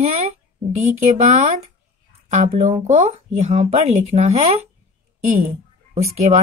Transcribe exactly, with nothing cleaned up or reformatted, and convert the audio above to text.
हैं। डी के बाद आप लोगों को यहाँ पर लिखना है ई। उसके बाद।